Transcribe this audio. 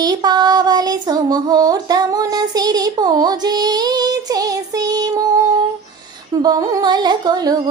దీపావళి సుముహూర్తమున సిరి పూజే చేసేము. బొమ్మల కొలువు.